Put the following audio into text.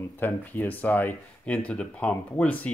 10 psi into the pump. We'll see